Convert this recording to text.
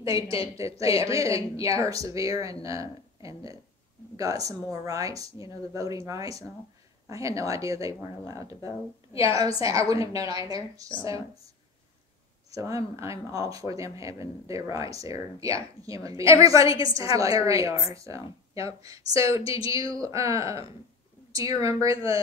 They did that they did persevere and got some more rights, you know, the voting rights and all. I had no idea they weren't allowed to vote. Yeah, I would say I wouldn't have known either. So I'm all for them having their rights. They're human beings. Everybody gets to have their rights. We are, so. Yep. So did you do you remember the